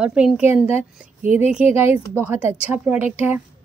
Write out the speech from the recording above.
Print के अंदर। ये देखिए गाइस, बहुत अच्छा प्रोडक्ट है।